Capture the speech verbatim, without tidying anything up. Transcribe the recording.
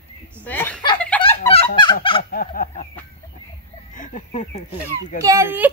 ¿Qué?